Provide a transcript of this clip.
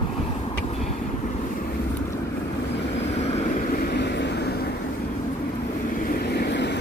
(no speech)